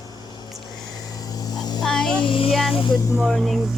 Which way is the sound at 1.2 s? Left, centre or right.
Left.